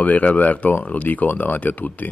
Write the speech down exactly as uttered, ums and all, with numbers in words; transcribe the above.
Avere Alberto, lo dico davanti a tutti.